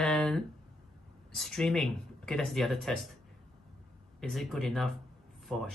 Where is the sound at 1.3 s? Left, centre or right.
Centre.